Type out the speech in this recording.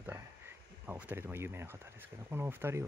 まあ、お二人とも有名な方ですけど、このお二人は。